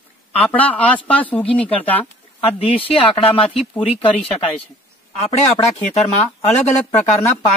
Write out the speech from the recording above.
આપણા આસપાસ ઉગી નીકળતા આ દેશી આંકડામાંથી પૂરી કરી શકાય છે. આપણે આપણા ખેતરમાં અલગ અલગ પ્રકારના પાક.